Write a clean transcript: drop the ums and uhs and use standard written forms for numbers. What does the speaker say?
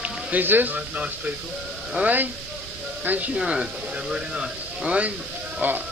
Who's this? Nice, nice people. Are they? How do you know? They're really nice. Are they? Oh.